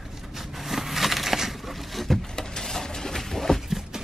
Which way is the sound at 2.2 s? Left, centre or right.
Left.